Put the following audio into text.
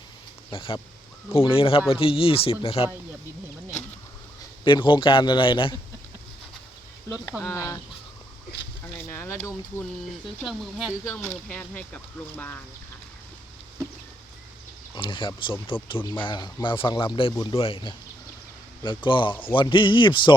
นะครับพรุ่งนี้นะครับวันที่ 20 นะครับ เหยียบดินเห็นมันแน่น เป็นโครงการอะไรนะ ลดความไง อะไรนะ ระดมทุน ซื้อเครื่องมือแพทย์ ซื้อเครื่องมือแพทย์ให้กับโรงพยาบาลค่ะ นะครับ สมทบทุนมาฟังลำได้บุญด้วยนะ แล้วก็วันที่